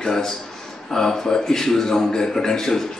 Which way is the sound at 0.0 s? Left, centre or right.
Centre.